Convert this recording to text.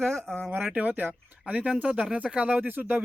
Variety होत्या आणि त्यांचा धरण्याचा कालावधीसुद्धा.